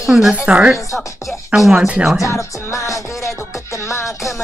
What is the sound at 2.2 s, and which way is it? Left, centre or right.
Music, left.